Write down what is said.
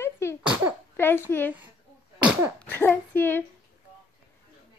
Bless you. Bless you. Bless you.